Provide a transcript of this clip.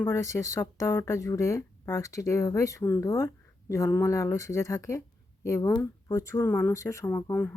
ডিসেম্বরের শেষ সপ্তাহটা জুড়ে পার্ক স্ট্রিট এভাবেই সুন্দর ঝলমলে আলোয় সেজে থাকে এবং প্রচুর মানুষের সমাগম।